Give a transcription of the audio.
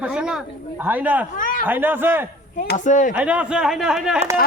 Hyena, hyena আছে? আছে। Hyena আছে, hyena, hyena, hyena.